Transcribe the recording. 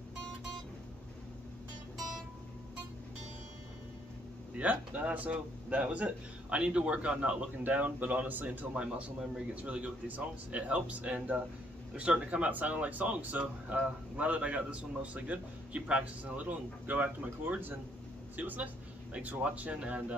Yeah, so that was it. I need to work on not looking down, but honestly, until my muscle memory gets really good with these songs, it helps, and they're starting to come out sounding like songs, so I'm glad that I got this one mostly good. Keep practicing a little and go back to my chords and see what's next. Thanks for watching, and